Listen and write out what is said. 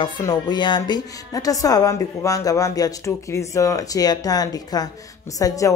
Afuna obuyambi natasobola bambi kubanga bambi akituukiriza kye yatandika musajja.